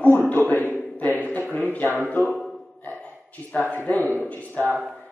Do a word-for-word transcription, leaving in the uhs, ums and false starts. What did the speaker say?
Culto per il, per il tecnoimpianto eh, ci sta chiudendo, ci sta.